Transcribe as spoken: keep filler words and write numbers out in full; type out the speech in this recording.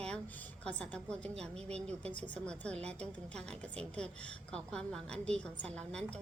แล้ว ขอสัตว์ทั้งปวงจงอย่ามีเวรอยู่เป็นสุขเสมอเถิด และจงถึงทางอันเกษมเถิด ขอความหวังอันดีของสัตว์เหล่านั้นจง